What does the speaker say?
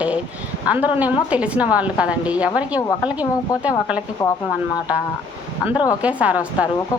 అందరూనేమో తెలిసిన వాళ్ళు కదండి, ఎవరికి ఒకరికి ఇవ్వకపోతే ఒకరికి కోపం అన్నమాట. అందరూ ఒకేసారి వస్తారు.